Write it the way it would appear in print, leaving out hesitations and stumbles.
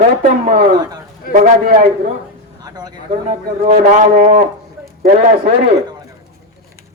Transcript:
ಗೌತಮ್ ಬಗಾದಿಯಾ ಇದ್ರು, ಕರುಣಾಕರ್, ನಾವು ಎಲ್ಲ ಸೇರಿ.